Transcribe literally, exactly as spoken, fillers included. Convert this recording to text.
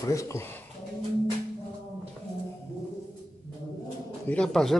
Fresco. Mira, para hacer.